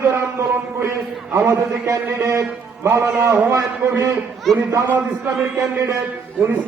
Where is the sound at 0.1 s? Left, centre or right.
Right.